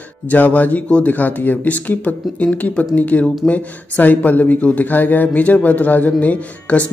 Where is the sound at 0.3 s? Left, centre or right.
Left.